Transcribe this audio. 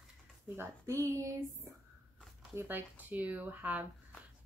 We got these. We like to have